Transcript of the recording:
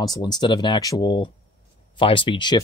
Console instead of an actual 5-speed shift.